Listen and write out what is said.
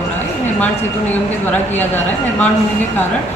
हो रहा है। निर्माण सेतु निगम के द्वारा किया जा रहा है। निर्माण होने के कारण।